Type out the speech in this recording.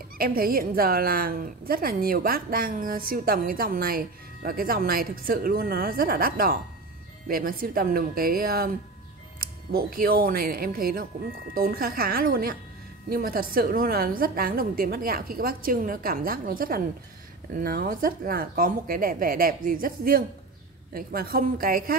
Em thấy hiện giờ là rất là nhiều bác đang sưu tầm cái dòng này, và cái dòng này thực sự luôn nó rất là đắt đỏ. Để mà sưu tầm được một cái bộ Kyo này em thấy nó cũng tốn khá khá luôn ấy ạ. Nhưng mà thật sự luôn là rất đáng đồng tiền bắt gạo khi các bác trưng, nó cảm giác nó rất là có một cái vẻ đẹp gì rất riêng. Đấy, mà không cái khác.